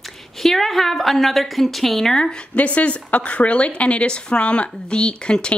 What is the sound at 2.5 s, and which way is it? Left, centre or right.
Speech, left.